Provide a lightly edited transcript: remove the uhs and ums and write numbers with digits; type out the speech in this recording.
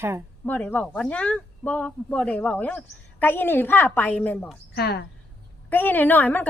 ค่ะ บ่ได้เว้ากันหยังบ่ได้เว้าหยังก็อีนี่พาไปแม่นบ่ ค่ะ ก็อีน้อยๆมันก็